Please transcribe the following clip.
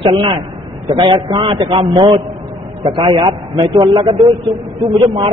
चलना है। तो कहा यार कहाँ? तो कहा मौत। तो कहा यार मैं तो अल्लाह का दोस्त हूँ, तू मुझे मार।